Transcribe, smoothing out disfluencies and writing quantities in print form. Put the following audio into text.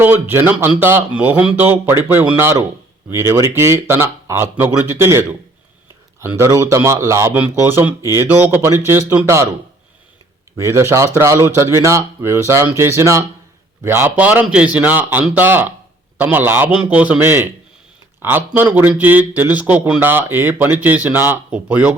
జనం అంతా మోహంతో పడిపోయి ఉన్నారు. వీరెవరికీ తన ఆత్మ గురించి తెలియదు. అందరూ తమ లాభం కోసం ఏదో ఒక పని చేస్తుంటారు. వేదశాస్త్రాలు చదివినా, వ్యవసాయం చేసినా, వ్యాపారం చేసినా అంతా తమ లాభం కోసమే. ఆత్మను గురించి తెలుసుకోకుండా ఏ పని చేసినా ఉపయోగం.